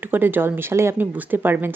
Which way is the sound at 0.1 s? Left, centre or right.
Right.